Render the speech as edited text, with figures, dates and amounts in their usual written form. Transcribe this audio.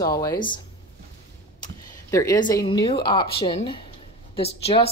Always. There is a new option. This just